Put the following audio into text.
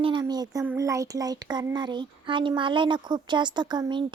ना मी एकदम light light करणार आहे. आणि मला आहे ना खूप जास्त कमेंट.